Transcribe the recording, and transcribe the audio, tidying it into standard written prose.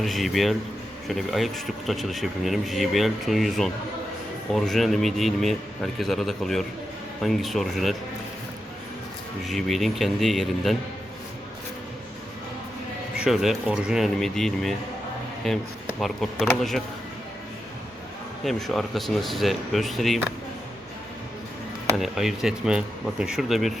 JBL, şöyle bir ayaküstü kutu açılışı yapayım dedim. JBL Tune 110. Orijinal mi değil mi? Herkes arada kalıyor. Hangisi orijinal? JBL'in kendi yerinden. Şöyle orijinal mi değil mi? Hem barkodlar olacak. Hem şu arkasını size göstereyim. Hani ayırt etme. Bakın şurada bir